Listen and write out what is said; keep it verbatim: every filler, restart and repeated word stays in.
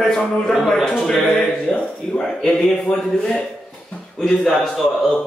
On news, like two, three days. Yeah, you right. And then for it to do that, we just gotta start up.